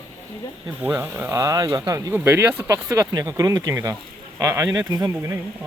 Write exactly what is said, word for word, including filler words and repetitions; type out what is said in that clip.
이게 뭐야? 아, 이거 약간 이거 메리야스 박스 같은 약간 그런 느낌이다. 아, 아니네. 등산복이네 이거.